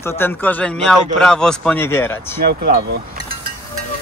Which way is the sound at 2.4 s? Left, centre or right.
Right.